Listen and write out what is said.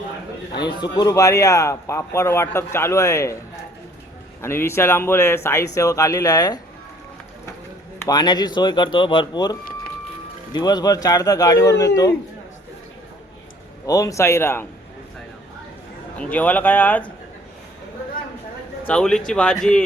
आणि सुकूर बारिया पापड वाटप चालू आहे. आणि विशाल आंबोले साई सेवक आलेला आहे. पाण्याची सोय करतो भरपूर. दिवसभर चारदा गाडीवरून येतो. ओम साईराम. आणि जेवायला काय आज? चवलीची भाजी.